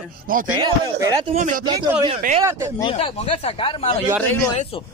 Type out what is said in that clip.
No, espérate un momentico, espérate, póngase acá, hermano, yo arreglo eso.